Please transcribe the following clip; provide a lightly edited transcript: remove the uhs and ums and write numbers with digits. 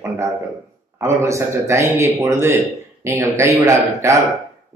கொண்டார்கள். அவர்கள் சற்று தயங்கிய பொழுது, நீங்கள் கைவிடாவிட்டால்